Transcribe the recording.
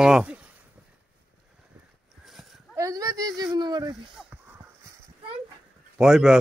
Tamam. Ezme diyeceğim numara değil. Vay be.